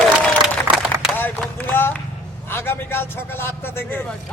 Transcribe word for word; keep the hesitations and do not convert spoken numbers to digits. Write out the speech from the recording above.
তাই বন্ধুরা, আগামীকাল সকাল আটটা থেকে।